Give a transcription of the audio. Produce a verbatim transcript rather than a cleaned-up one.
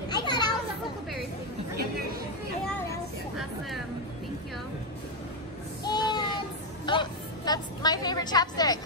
I got Elsa. Huckleberry thing. I got Elsa. Awesome. Thank you. And oh, that's my favorite chapstick.